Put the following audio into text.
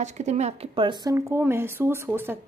आज के दिन में आपके पर्सन को महसूस हो सकता।